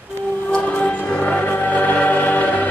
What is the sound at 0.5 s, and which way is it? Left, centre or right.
Music, centre.